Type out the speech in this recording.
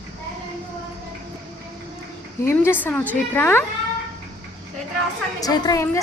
ఏం చేస్తున్నావు చైత్ర? చైత్ర ఏం?